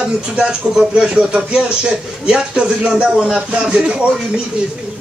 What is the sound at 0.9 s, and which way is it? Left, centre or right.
Speech, centre.